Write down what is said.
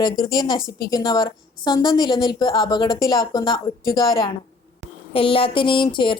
പ്രകൃതിയെ നശിപ്പിക്കുന്നവർ സ്വന്തം നിലനിൽപ്പ് അപകടത്തിലാക്കുന്ന ഒറ്റുകാരാണ്. എല്ലാത്തിനെയും ചേർത്ത്.